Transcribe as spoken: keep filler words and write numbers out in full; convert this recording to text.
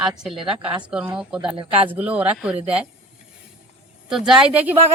আর ছেলেরা কাজকর্ম কোদালের কাজগুলো ওরা করে দেয়। তো যাই দেখি বাগান।